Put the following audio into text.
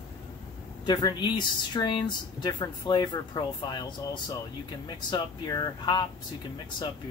Different yeast strains, different flavor profiles also. You can mix up your hops, you can mix up your